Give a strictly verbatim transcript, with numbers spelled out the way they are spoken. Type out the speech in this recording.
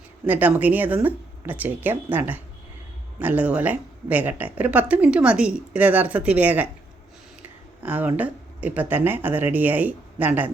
എന്നിട്ട് നമുക്കിനി അതൊന്ന് അടച്ച് വയ്ക്കാം. ദാണ്ടെ നല്ലതുപോലെ വേകട്ടെ. ഒരു പത്ത് മിനിറ്റ് മതി ഇത് യഥാർത്ഥത്തിൽ വേകാൻ. അതുകൊണ്ട് ഇപ്പം തന്നെ അത് റെഡിയായി. ദാണ്ടെ.